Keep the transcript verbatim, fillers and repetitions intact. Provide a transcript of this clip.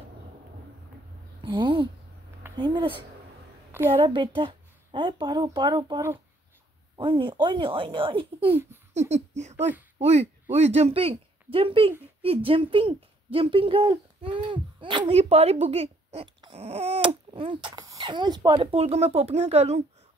हैं है मेरा प्यारा बेटा है। पारो पारो पारो, ओए नहीं ओए नहीं ओए नहीं ओए ओए ओए, जंपिंग जंपिंग, ये jumping jumping girl, ये पारे बुगे, इस पारे फूल को मैं पोपियाँ कर लूँ।